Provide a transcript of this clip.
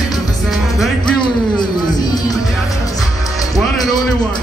Thank you. One and only one.